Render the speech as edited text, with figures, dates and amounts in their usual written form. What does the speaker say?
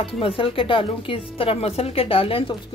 Muscle के डालूँ कि इस तरह मसल के डालें तो उसकी।